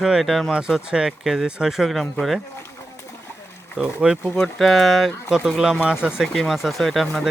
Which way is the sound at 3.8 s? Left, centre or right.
Centre.